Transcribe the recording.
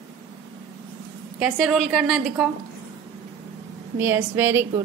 कैसे रोल करना है दिखाओ। Yes, very good.